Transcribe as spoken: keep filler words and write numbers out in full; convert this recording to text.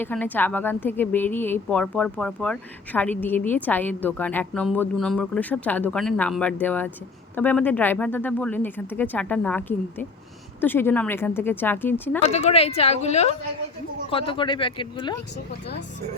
এখানে চা বাগান থেকে বেরিয়ে এই পরপর পরপর সারি দিয়ে দিয়ে চায়ের দোকান, এক নম্বর দু নম্বর করে সব চা দোকানের নাম্বার দেওয়া আছে। তবে আমাদের ড্রাইভার দাদা বললেন এখান থেকে চাটা না কিনতে, তো সেই জন্য আমরা এখান থেকে চা কিনছি না। কত করে এই চাগুলো? কত করে প্যাকেটগুলো?